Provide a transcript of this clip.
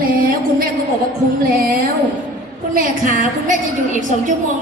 แล้ว คุณแม่ก็บอกว่าคุ้มแล้ว คุณแม่ขาคุณแม่จะอยู่อีก2 ชั่วโมง.